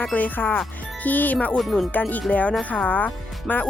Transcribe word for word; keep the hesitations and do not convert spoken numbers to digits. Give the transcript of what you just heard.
ๆเลยค่ะ ที่มาอุดหนุนกันอีกแล้วนะคะ มา